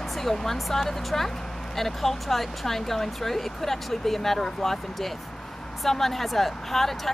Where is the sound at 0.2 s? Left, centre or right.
Centre.